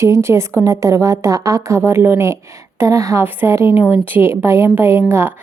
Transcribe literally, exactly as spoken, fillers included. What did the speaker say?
Change చేసుకున్న తర్వాత ఆ కవర్లోనే తన హాఫ్ శారీని ఉంచి భయం భయంగా.